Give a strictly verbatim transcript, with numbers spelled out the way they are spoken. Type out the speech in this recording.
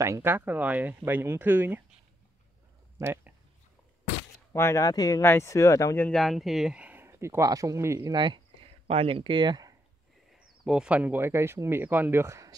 Tránh các loại bệnh ung thư nhé. Đấy. Ngoài ra thì ngày xưa ở trong dân gian thì cái quả sung Mỹ này và những cái bộ phận của cái cây sung Mỹ còn được.